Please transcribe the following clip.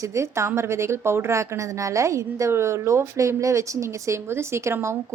இது தாமரை விதைகள் பவுடர் ஆக்குனதுனால இந்த லோ ஃப்ளேமில் வச்சு நீங்கள் செய்யும்போது சீக்கிரமாகவும்.